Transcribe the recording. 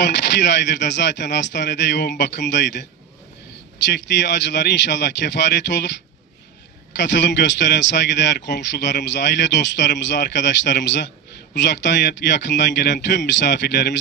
Bir aydır da zaten hastanede yoğun bakımdaydı. Çektiği acılar inşallah kefaret olur. Katılım gösteren saygıdeğer komşularımıza, aile dostlarımıza, arkadaşlarımıza, uzaktan yakından gelen tüm misafirlerimize.